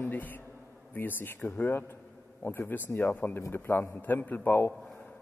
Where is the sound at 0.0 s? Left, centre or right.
Left.